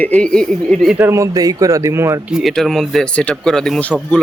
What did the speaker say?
এটার মধ্যে এই করে দিমু আর কি, এটার মধ্যে সেট আপ করে দিমু সবগুলো।